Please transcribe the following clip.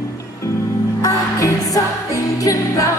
I can't stop thinking about.